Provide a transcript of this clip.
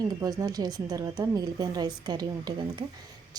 ఇంక భోజనాలు చేసిన తర్వాత మిగిలిపోయిన రైస్ కర్రీ ఉంటే కనుక.